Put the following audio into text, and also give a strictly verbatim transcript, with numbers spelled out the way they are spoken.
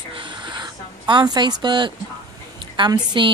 On Facebook, I'm seeing.